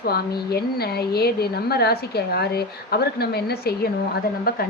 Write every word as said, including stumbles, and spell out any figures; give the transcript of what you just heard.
சுவாமி என்ன ஏது, நம்ம ராசிக்கு யார், அவருக்கு நம்ம என்ன செய்யணும், அதை நம்ம கண்.